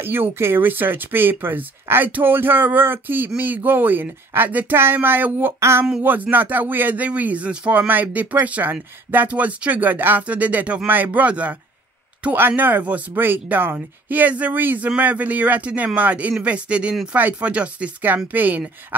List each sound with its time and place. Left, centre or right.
0.0 s speech: right
12.4 s speech: right
18.0 s speech: right